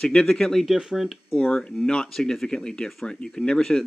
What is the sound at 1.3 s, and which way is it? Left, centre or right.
Speech, centre.